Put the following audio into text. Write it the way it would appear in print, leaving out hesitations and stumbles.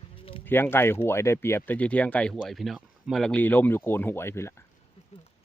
เถียงใกล้ห้วยได้เปรียบ แต่อยู่เถียงใกล้ห้วยพี่น้อง มาลักลีลมอยู่โกนห้วยพี้ละ